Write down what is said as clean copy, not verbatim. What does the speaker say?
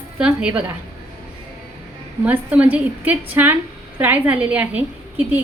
हे बघा, मस्त म्हणजे इतके छान फ्राय झालेले आहे की ती.